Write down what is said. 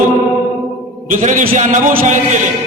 दुसऱ्या दिवशी अण्णाभाऊ शाळेत गेले.